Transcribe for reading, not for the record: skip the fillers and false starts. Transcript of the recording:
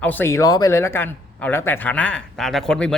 เอา4ล้อไปเลยแล้วกัน เอาแล้วแต่ฐานะแต่ละคนไม่เหมือน